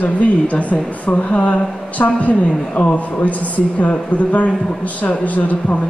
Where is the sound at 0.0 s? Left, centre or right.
Left.